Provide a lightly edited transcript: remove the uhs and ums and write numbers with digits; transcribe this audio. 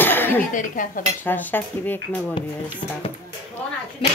Gibi derik arkadaşlar. Çarşaf gibi ekmek oluyor esnaf.